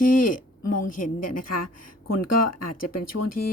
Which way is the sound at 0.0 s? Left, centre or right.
Left.